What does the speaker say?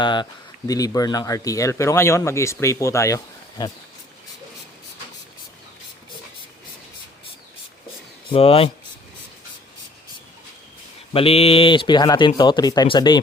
Deliver ng RTL. Pero ngayon, mag-spray po tayo. Ayan. Bye. Bali, sprayan natin to 3 times a day.